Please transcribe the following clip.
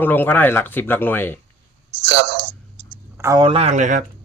ลงก็ได้หลักสิบหลักหน่วย ครับ เอาล่างเลยครับ